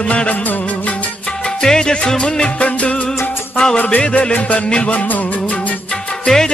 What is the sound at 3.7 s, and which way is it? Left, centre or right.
Music, left.